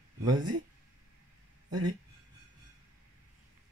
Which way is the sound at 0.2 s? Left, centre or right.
Centre.